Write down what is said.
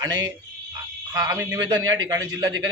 आणि हा आम्ही निवेदन या ठिकाणी जिल्हाधिकारी.